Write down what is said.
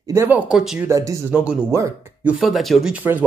It never occurred to you that this is not going to work. You felt that your rich friends were